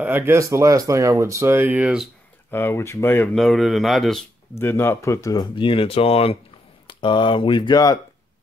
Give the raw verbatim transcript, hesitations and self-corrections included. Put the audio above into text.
I guess the last thing I would say is, uh, which you may have noted, and I just did not put the units on, uh, we've got